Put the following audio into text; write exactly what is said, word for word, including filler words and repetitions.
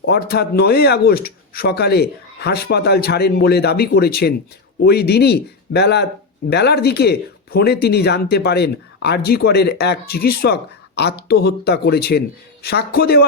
অর্থাৎ নয়ই আগস্ট সকালে হাসপাতাল ছাড়েন বলে দাবি করেছেন। ওই দিনই বেলা বেলার দিকে ফোনে তিনি জানতে পারেন আরজিকরের এক চিকিৎসক আত্মহত্যা করেছেন। সাক্ষ্য দেওয়া।